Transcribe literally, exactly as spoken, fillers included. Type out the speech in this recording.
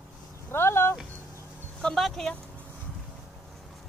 Rolo, come back here.